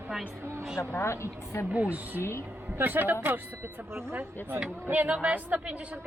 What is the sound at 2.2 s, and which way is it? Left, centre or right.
Speech, left.